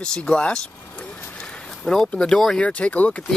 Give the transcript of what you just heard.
Glass. I'm going to open the door here, take a look at the